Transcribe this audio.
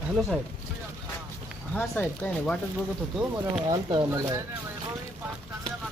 Hello साहेब. हां साहेब, काही नाही, वाटच बघत होतो. मला आलता मला.